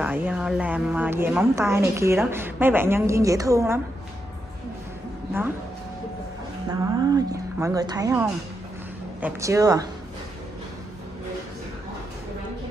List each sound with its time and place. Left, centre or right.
0.0 s speech: centre
6.7 s speech: centre